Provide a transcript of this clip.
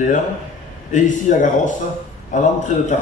Et ici à Garros, à l'entrée de Tarn.